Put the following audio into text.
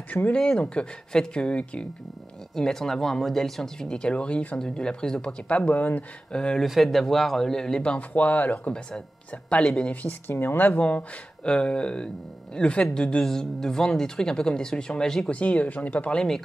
Accumulé, donc fait qu'ils mettent en avant un modèle scientifique des calories, enfin de la prise de poids qui est pas bonne, le fait d'avoir les bains froids alors que bah, ça n'a pas les bénéfices qu'il met en avant, le fait de vendre des trucs un peu comme des solutions magiques aussi, j'en ai pas parlé, mais.